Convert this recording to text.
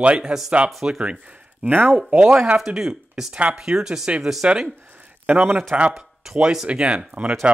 Light has stopped flickering. Now, all I have to do is tap here to save the setting, and I'm gonna tap twice again. I'm gonna tap.